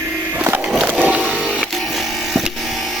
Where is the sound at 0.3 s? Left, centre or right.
Right.